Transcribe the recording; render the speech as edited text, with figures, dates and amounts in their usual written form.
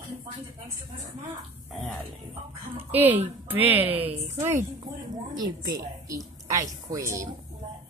Hey, Betty. Hey, Betty. Ice cream.